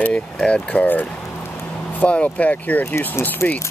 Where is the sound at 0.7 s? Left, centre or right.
Left.